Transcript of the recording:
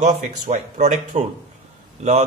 Of xy, product rule. Log.